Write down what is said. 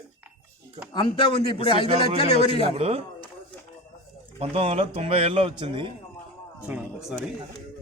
అంతా ఉంది. ఇప్పుడు 5 లక్షలు ఎవరు ఇవ్వాలి? ఇప్పుడు 1997లో వచ్చింది. చూడండి ఒకసారి.